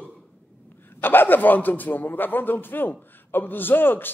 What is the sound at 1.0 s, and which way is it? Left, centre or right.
A man's voice, left.